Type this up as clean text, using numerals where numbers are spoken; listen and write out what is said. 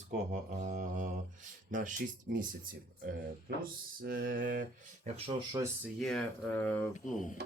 На 6 місяців. Плюс, якщо щось є, ну,